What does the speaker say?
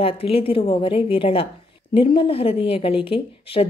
ತಿಳಿದಿರುವವರೇ ವಿರಳ. ನಿರ್ಮಲ ಹೃದಯಗಳಿಗೆ.